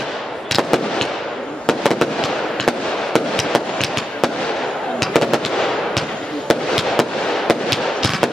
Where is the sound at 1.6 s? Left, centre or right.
Centre.